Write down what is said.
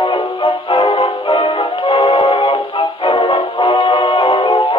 (no speech)